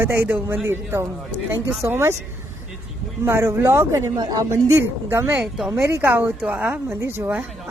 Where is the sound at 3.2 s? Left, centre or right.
Right.